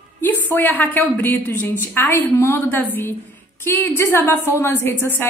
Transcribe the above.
E foi a Raquel Brito, gente, a irmã do Davi, que desabafou nas redes sociais.